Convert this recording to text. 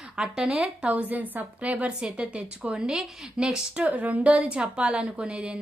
అట్టనే 1000 సబ్స్క్రైబర్స్ అయితే తెచ్చుకోండి. నెక్స్ట్ రెండోది చెప్పాలనుకునేది.